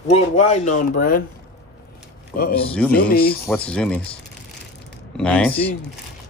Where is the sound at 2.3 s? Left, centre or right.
Left.